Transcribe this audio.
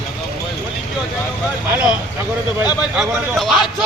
હાલો, આગળ તો ભાઈ, આગળ તો.